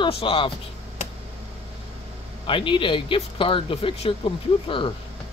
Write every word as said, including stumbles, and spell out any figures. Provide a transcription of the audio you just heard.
Microsoft. I need a gift card to fix your computer.